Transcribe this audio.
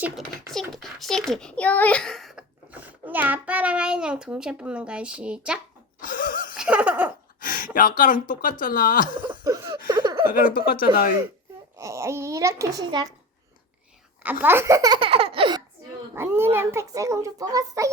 시키 시키 시키 요요. 이제 아빠랑 하인이랑 동시에 뽑는 거야. 시작. 야, 아까랑 똑같잖아. 아까랑 똑같잖아. 이렇게 시작. 아빠. 언니는 백설공주 뽑았어요.